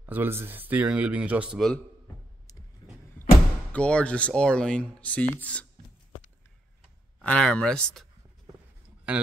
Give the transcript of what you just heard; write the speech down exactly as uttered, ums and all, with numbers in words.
As well as the steering wheel being adjustable. Gorgeous R-line seats, an armrest, and